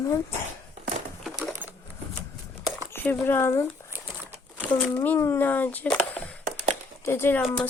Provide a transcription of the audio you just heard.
Kübra'nın bu minnacık gece lambası.